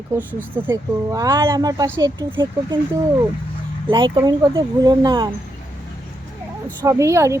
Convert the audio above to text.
থেকো, সুস্থ থেকো, আর আমার পাশে একটু থেকো কিন্তু, লাইক কমেন্ট করতে ভুলো না। সবই।